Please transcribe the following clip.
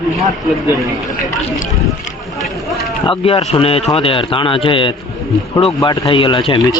1176 ધાણા છે, થોડુંક બાટ ખાઈ ગયેલા છે મિક્સ.